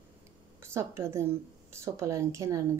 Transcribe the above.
Bu sapladığım sopaların kenarını.